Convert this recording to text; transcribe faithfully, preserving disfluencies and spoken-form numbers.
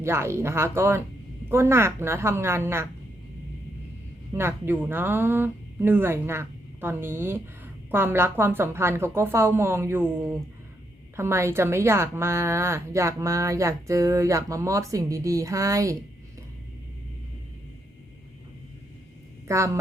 ใหญ่นะคะ ก็ก็หนักนะทำงานหนัก หนักอยู่เนาะเหนื่อยหนักตอนนี้ ความรักความสัมพันธ์เขาก็เฝ้ามองอยู่ ทำไมจะไม่อยากมา อยากมาอยากเจอ อยากมามอบสิ่งดีๆให้ การ